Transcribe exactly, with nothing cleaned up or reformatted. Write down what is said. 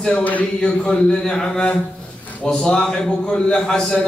ولي كل نعمة وصاحب كل حسنة.